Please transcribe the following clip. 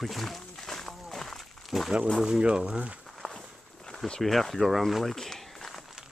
We can. Well, that one doesn't go, huh? Guess we have to go around the lake.